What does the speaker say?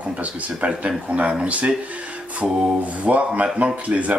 Compte parce que c'est pas le thème qu'on a annoncé. Faut voir maintenant que les